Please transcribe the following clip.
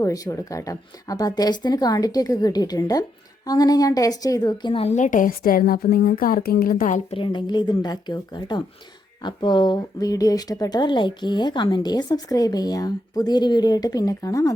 ഒഴിച്ചു കൊടുക്കാം കേട്ടോ. അപ്പോൾ അത്യാവശ്യത്തിന് ക്വാണ്ടിറ്റി ഒക്കെ കിട്ടിയിട്ടുണ്ട്. അങ്ങനെ ഞാൻ ടേസ്റ്റ് ചെയ്ത് നോക്കി, നല്ല ടേസ്റ്റായിരുന്നു. അപ്പോൾ നിങ്ങൾക്ക് ആർക്കെങ്കിലും താല്പര്യം ഉണ്ടെങ്കിൽ ഇത് ഉണ്ടാക്കി നോക്കുക കേട്ടോ. അപ്പോൾ വീഡിയോ ഇഷ്ടപ്പെട്ടവർ ലൈക്ക് ചെയ്യുക, കമൻറ്റ് ചെയ്യുക, സബ്സ്ക്രൈബ് ചെയ്യുക. പുതിയൊരു വീഡിയോ ആയിട്ട് പിന്നെ കാണാം.